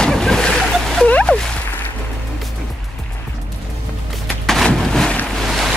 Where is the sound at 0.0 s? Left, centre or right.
Centre.